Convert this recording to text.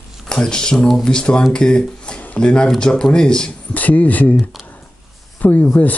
Ci sono visto anche le navi giapponesi. Sì, sì. Poi questo.